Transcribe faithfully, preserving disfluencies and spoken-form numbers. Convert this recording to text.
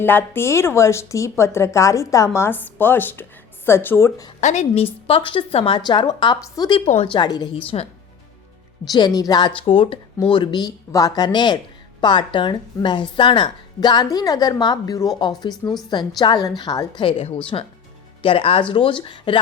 છેલ્લા તેર વર્ષથી પત્રકારિતામાં સ્પષ્ટ, સચોટ અને નિષ્પક્ષ સમાચારો આપ સુધી પહોંચાડી રહી છે, જેની રાજકોટ, મોરબી, વાંકાનેર, પાટણ, મહેસાણા, ગાંધીનગરમાં બ્યુરો ઓફિસનું સંચાલન હાલ થઈ રહ્યું છે. ત્યારે આજ રોજ.